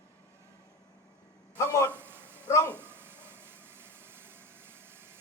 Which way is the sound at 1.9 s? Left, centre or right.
Right.